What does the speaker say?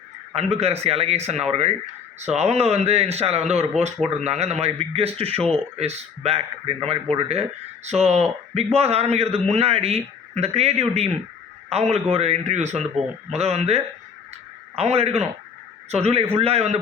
அன்புக்கரசி அழகேசன் அவர்கள். ஸோ அவங்க வந்து இன்ஸ்டாவில் வந்து ஒரு போஸ்ட் போட்டிருந்தாங்க, இந்த மாதிரி biggest show is back அப்படின்ற மாதிரி போட்டுட்டு. ஸோ பிக் பாஸ் ஆரம்பிக்கிறதுக்கு முன்னாடி இந்த க்ரியேட்டிவ் டீம் அவங்களுக்கு ஒரு இன்டர்வியூஸ் வந்து போகும். முதல் வந்து அவங்கள எடுக்கணும். ஸோ ஜூலை ஃபுல்லாக வந்து.